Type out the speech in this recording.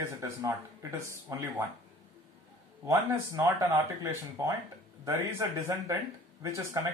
It is not. It is only one. One is not an articulation point. There is a descendant which is connected.